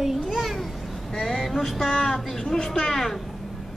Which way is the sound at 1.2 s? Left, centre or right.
Centre.